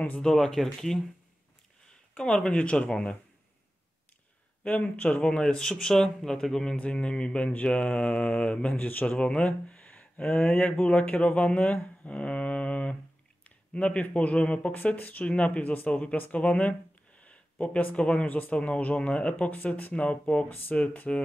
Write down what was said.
Do lakierki. Komar będzie czerwony. Wiem, czerwone jest szybsze, dlatego między innymi będzie czerwony. Jak był lakierowany, najpierw położyłem epoksyd, czyli najpierw został wypiaskowany. Po piaskowaniu został nałożony epoksyd. Na epoksyd